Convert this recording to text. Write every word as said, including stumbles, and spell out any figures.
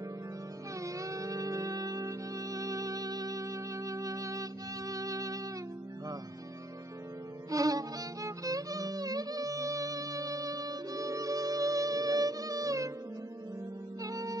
हाँ।